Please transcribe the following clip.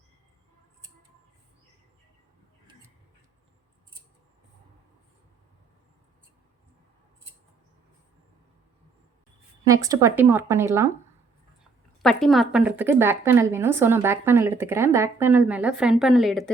Next பட்டி mark பண்ணிடலாம். பட்டி மார்க் பண்ணுறதுக்கு பேக் பேனல் வேணும். ஸோ நான் பேக் பேனல் எடுத்துக்கிறேன். பேக் பேனல் மேலே ஃப்ரண்ட் பேனல் எடுத்து